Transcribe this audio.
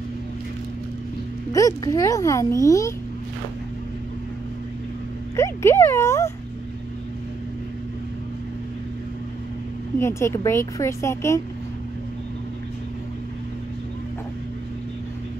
Good girl, honey. Good girl. You gonna take a break for a second?